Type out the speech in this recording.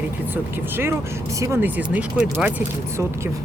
9% жиру, всі вони зі знижкою 20%.